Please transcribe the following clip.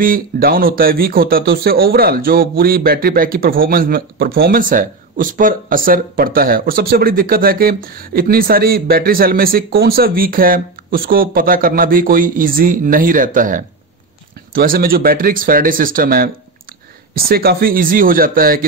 भी डाउन होता है, वीक होता है, तो उससे ओवरऑल जो पूरी बैटरी पैक की परफॉर्मेंस है उस पर असर पड़ता है। और सबसे बड़ी दिक्कत है कि इतनी सारी बैटरी सेल में से कौन सा वीक है उसको पता करना भी कोई इजी नहीं रहता है। तो ऐसे में जो बैटरिक्स फैराडे सिस्टम है इससे काफी इजी हो जाता है कि।